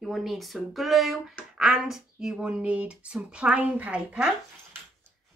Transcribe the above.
You will need some glue and you will need some plain paper.